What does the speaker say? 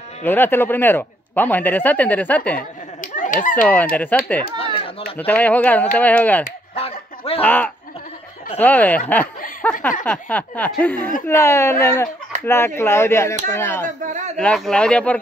Lograste lo primero. Vamos, enderezate, enderezate. Eso, enderezate. No te vayas a jugar, no te vayas a jugar. Ah, suave. La Claudia. La Claudia, ¿por